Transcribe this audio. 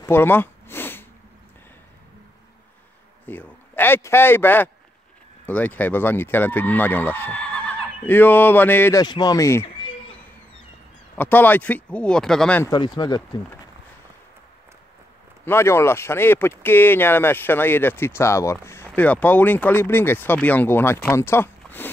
Polma. Jó. Egy helybe! Az egy helybe az annyit jelent, hogy nagyon lassan. Jó van, édes mami! A talajt hú, ott meg a mentalis mögöttünk. Nagyon lassan, épp hogy kényelmesen a édes cicával. Ő a Paulinka Libling, egy Szabiangó nagy kanca.